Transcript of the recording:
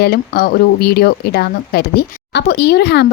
ഒരു വീഡിയോ ഇടാമെന്ന് കരുതി. അപ്പോൾ ഈ ഒരു ഹാമ്പർ